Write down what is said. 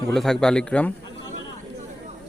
গোলে থাকবে আলিগ্রাম।